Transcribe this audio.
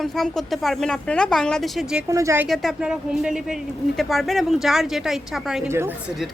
Confirm করতে পারবেন আপনারা। বাংলাদেশের যে কোনো জায়গাতে আপনারা হোম ডেলিভারি নিতে পারবেন এবং যার যেটা ইচ্ছা আপনারা কিন্তু। রেড।